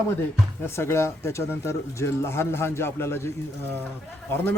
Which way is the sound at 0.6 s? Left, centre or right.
Left.